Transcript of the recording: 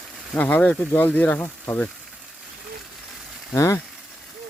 না হবে, একটু জল দিয়ে রাখো, হবে। হ্যাঁ।